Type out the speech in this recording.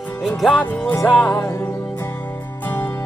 And cotton was high.